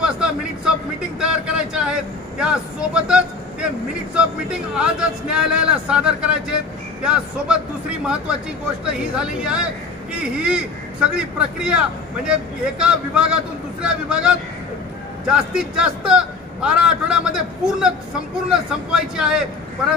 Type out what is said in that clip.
वाजता minutes of meeting तयार करायचे आहेत. त्यासोबतच ते minutes of meeting आजच न्यायालयाला सादर करायचे आहेत. त्यासोबत दुसरी महत्त्वाची गोष्ट ही झालेली आहे की ही सगळी प्रक्रिया म्हणजे एका विभागातून दुसऱ्या विभागात जास्तीत जास्त 12 आठवड्यामध्ये पूर्ण संपूर्ण संपवायची आहे. परंतु